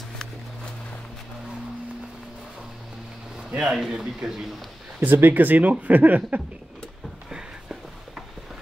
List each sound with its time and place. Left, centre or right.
3.4 s speech: centre
5.0 s speech: right